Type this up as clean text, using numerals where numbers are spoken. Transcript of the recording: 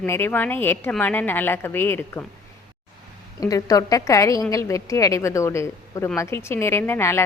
நிறைவான ஏற்றமான நாளாகவே இருக்கும். இன்று தொட்ட காரியங்கள் வெற்றி அடைவதோடு ஒரு மகிழ்ச்சி நிறைந்த நாளாக.